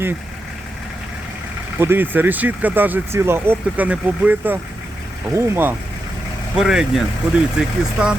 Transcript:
Подивіться, решітка навіть ціла, оптика не побита, гума передня. Подивіться, який стан.